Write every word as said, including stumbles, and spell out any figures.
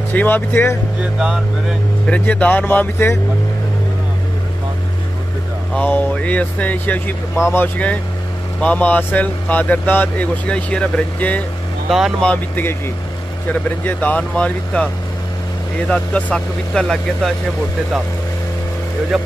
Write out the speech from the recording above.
چی ما بیتے؟ برنجے دان، برنج۔ برنجے دان ما بیتے؟ आओ ये अस्ते इशी इशी मामा उश गए मामा आसल कादरदाद ए गोश गए इशी برنجے دان ما بیتے گئے شی شر برنجے دان مان بیتا۔ ए दात का सक बीता लग था शे बोटे था। ये जब।